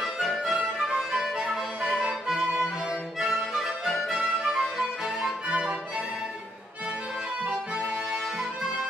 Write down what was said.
(no speech)